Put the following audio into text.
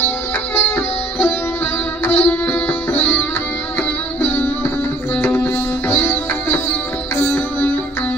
(no speech)